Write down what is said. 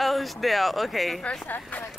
Oh, now, okay. First half, like.